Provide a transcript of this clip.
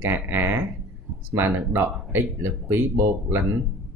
ការ a ស្មើនឹងដក x លើ2បូក ln។